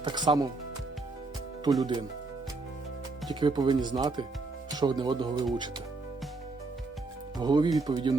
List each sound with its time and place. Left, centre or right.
0.0 s speech: centre
1.8 s speech: centre
3.2 s speech: centre
7.3 s speech: centre